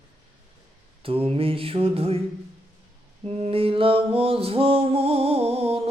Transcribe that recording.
তুমি শুধুই নীলাম মন।